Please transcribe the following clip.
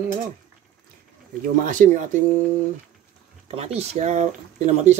Ano, medyo maasim yung ating kamatis, kaya kinamatisan.